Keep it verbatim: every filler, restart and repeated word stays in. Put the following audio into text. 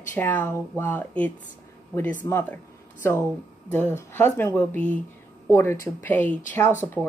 Child while it's with his mother. So the husband will be ordered to pay child support.